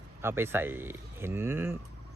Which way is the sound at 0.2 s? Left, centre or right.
Centre.